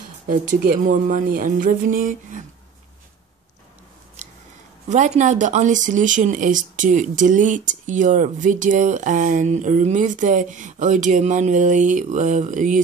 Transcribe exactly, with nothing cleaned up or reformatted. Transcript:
uh, to get more money and revenue. Right now, the only solution is to delete your video and remove the audio manually uh, using.